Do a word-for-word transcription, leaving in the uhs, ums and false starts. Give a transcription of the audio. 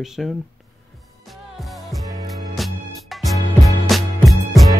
Soon.